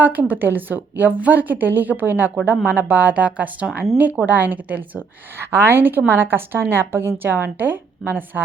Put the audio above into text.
ఆకింపు తెలుసు. ఎవ్వరికి తెలియకపోయినా కూడా మన బాధ, కష్టం అన్నీ కూడా ఆయనకి తెలుసు. ఆయనకి మన కష్టాన్ని అప్పగించామంటే మన.